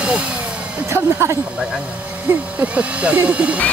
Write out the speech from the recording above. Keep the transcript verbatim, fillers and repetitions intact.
Thầm này. Thầm đây anh.